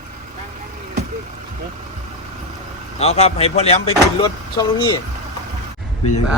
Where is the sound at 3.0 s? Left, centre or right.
Left.